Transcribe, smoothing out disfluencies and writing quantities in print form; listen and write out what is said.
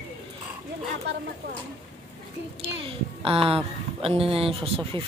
Yan ah, para makuha. Ano na yan siya, so.